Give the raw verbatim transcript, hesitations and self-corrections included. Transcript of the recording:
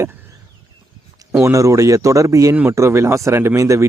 ஓனருடைய தொடர்பு எண் மற்றும் விலாசம் ரெண்டுமே இந்த.